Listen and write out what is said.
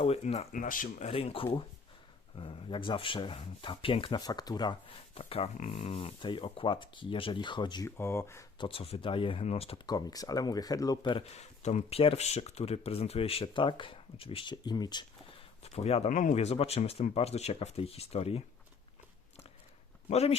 Na naszym rynku. Jak zawsze ta piękna faktura taka tej okładki, jeżeli chodzi o to, co wydaje Nonstop Comics. Ale mówię, Headlooper to pierwszy, który prezentuje się tak. Oczywiście Image odpowiada. No mówię, zobaczymy, jestem bardzo ciekaw tej historii. Może mi